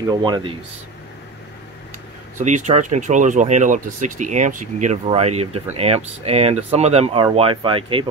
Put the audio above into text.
One of these. So these charge controllers will handle up to 60 amps. You can get a variety of different amps, and some of them are Wi-Fi capable.